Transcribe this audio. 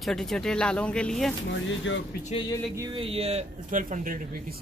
छोटे छोटे लालों के लिए। और ये जो पीछे ये लगी हुई है ये 1200 रुपये की।